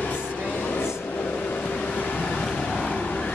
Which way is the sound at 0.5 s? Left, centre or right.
Left.